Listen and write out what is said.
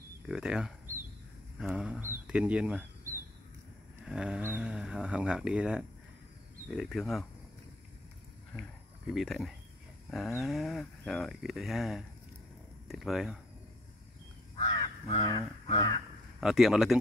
Quý vị thấy không? Đó, thiên nhiên mà. Hồng hạc đi đó. Quý vị thấy thương không? Quý vị thấy này. Đó, rồi quý vị thấy ha. Tuyệt vời không? Đó, đó. Tiếng đó là tiếng.